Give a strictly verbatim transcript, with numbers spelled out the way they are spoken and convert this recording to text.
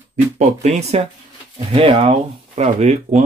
de potência real para ver quanto.